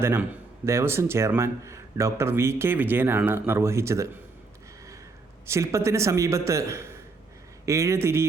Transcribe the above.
Devaswom chairman doctor VK വിജയനാണ് നിർവഹിച്ചത്. ശില്പത്തിന് സമീപത്ത് 7 തിരി.